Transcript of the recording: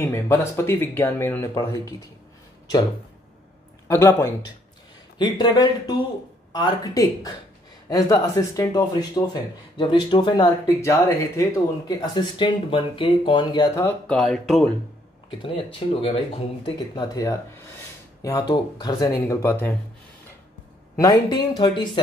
में, वनस्पति विज्ञान में इन्होंने पढ़ाई की थी। चलो अगला point, he travelled to Arctic as the assistant of Richthofen. जब रिश्टोफेन आर्कटिक जा रहे थे तो उनके असिस्टेंट बन के कौन गया था? Karl troll. कितने अच्छे लोग हैं भाई, घूमते कितना थे यार, यहाँ तो घर से नहीं निकल पाते हैं। 1937।